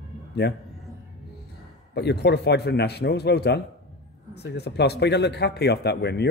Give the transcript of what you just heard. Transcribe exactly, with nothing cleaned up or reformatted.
Yeah. But you're qualified for the Nationals. Well done. So that's a plus. But you don't look happy after that win. You